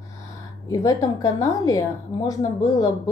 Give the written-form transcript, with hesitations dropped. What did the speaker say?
И в этом канале можно было бы